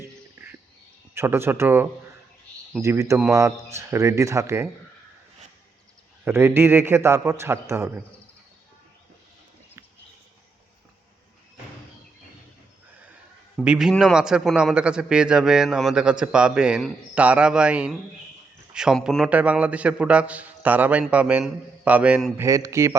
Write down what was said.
ছোট ছোট জীবিত মাছ রেডি থাকে, রেডি রেখে তারপর ছাড়তে হবে। বিভিন্ন মাছের পোনা আমাদের কাছে পেয়ে যাবেন। আমাদের কাছে পাবেন তারাবাইন, সম্পূর্ণটাই বাংলাদেশের প্রোডাক্টস। তারাবাইন পাবেন, ভেটকি।